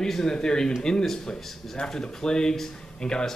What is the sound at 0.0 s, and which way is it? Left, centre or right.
Speech, centre.